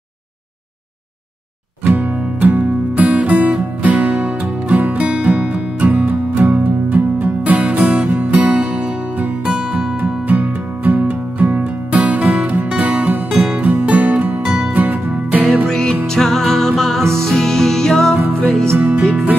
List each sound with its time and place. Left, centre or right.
1.9 s music: right
8.1 s music: right
9.5 s music: centre
9.9 s music: right
14.4 s music: centre
14.7 s music: right
15.7 s music: centre
18.1 s music: right
18.8 s music: right